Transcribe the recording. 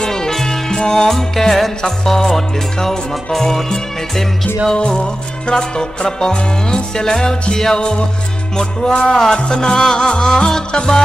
หอมแก้มสักฟอดดึงเข้ามากอดให้เต็มเคี้ยวรักตกกระป๋องเสียแล้วเชียว หมดวาสนา จะบ